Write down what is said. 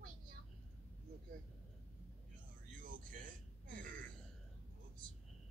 You okay? Yeah, are you okay? Whoops.